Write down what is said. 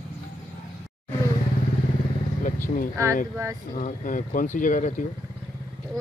लक्ष्मी आदिवासी। हाँ, कौन सी जगह रहती हो?